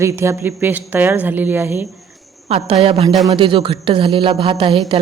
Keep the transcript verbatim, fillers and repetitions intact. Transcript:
इथे आपली पेस्ट तयार झालेली आहे. आता या भांड्यामध्ये जो घट्ट झालेला भात आहे त्याला.